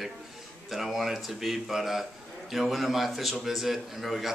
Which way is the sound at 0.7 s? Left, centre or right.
Centre.